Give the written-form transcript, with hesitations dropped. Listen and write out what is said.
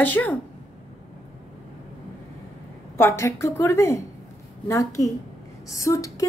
আসো, কটাক্ষ করবে নাকি সুটকে?